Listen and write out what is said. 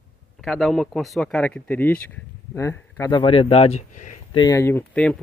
Cada uma com a sua característica, né? Cada variedade tem aí um tempo.